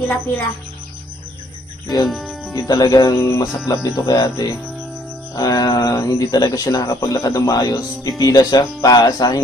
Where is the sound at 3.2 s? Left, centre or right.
Left.